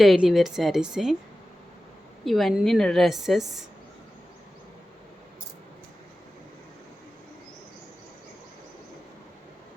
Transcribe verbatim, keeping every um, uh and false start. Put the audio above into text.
Daily wear శారీసే. ఇవన్నీ dresses.